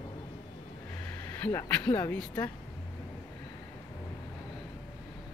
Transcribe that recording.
La vista.